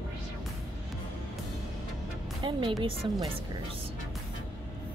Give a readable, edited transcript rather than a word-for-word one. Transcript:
And maybe some whiskers.